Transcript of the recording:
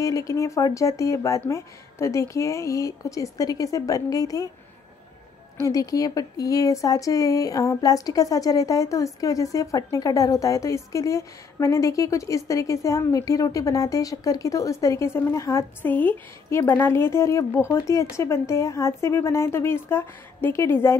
लेकिन ये फट जाती है बाद में। तो देखिए ये कुछ इस तरीके से बन गई थी। ये देखिए, बट ये सांचे प्लास्टिक का सांचा रहता है तो उसकी वजह से फटने का डर होता है। तो इसके लिए मैंने देखिए कुछ इस तरीके से हम मीठी रोटी बनाते हैं शक्कर की, तो उस तरीके से मैंने हाथ से ही ये बना लिए थे और ये बहुत ही अच्छे बनते हैं। हाथ से भी बनाए तो भी इसका देखिए डिज़ाइन।